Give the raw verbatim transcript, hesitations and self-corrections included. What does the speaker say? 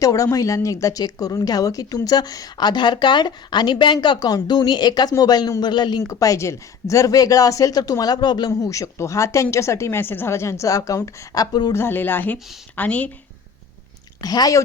तेवढं महिलांनी एकदा चेक करून घ्यावं की तुमचं आधार कार्ड आणि बँक अकाउंट दोन्ही एकाच मोबाईल नंबरला लिंक पाहिजे. जर वेगळा असेल तर तुम्हाला प्रॉब्लेम होऊ शकतो. हा त्यांच्यासाठी मेसेज झाला ज्यांचं अकाउंट अप्रूव्ड झालेलं आहे. आणि ह्या.